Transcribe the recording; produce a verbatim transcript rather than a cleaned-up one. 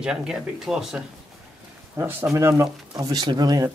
I can get a bit closer. That's, I mean, I'm not obviously brilliant at